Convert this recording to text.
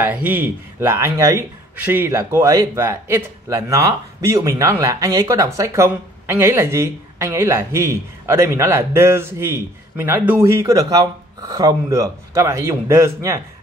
He là anh ấy, she là cô ấy và it là nó. Ví dụ mình nói là anh ấy có đọc sách không? Anh ấy là gì? Anh ấy là he. Ở đây mình nói là does he. Mình nói do he có được không? Không được. Các bạn hãy dùng does nha.